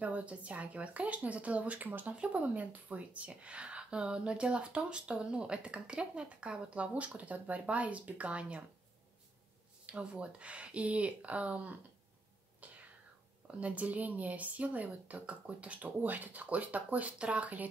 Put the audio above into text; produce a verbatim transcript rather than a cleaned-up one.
Вот затягивает. Конечно, из этой ловушки можно в любой момент выйти, но дело в том, что, ну, это конкретная такая вот ловушка, вот эта вот борьба и избегание. Вот. И эм, наделение силой вот какой-то, что, ой, это такой, такой страх, или